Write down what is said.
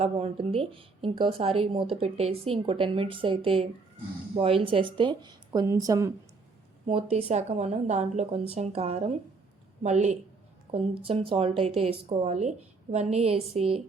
బాగుంటుంది. ఇంకోసారి మూత పెట్టేసి ఇంకో 10 మినిట్స్ అయితే బాయిల్ చేస్తే కొంచెం మూత తీసాక మనం దాంట్లో కొంచెం కారం, మళ్ళీ కొంచెం సాల్ట్ అయితే వేసుకోవాలి. ఇవన్నీ వేసి.